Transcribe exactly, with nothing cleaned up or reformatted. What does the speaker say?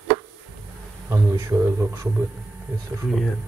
А ну еще разок, чтобы, если что. Нет.